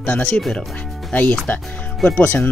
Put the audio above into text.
Tan así, pero ahí está. Cuerpo.